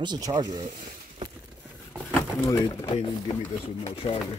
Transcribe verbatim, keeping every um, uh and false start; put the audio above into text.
Where's the charger at? No, they, they didn't give me this with no charger.